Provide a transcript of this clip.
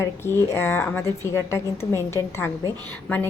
আর কি আমাদের ফিগারটা কিন্তু মেনটেন থাকবে। মানে।